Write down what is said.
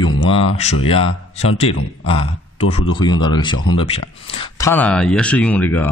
蛹啊、水啊，像这种啊，多数都会用到这个小横的撇。它呢也是用这个。